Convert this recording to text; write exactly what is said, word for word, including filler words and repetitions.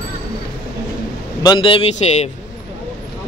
बंदे भी सेफ।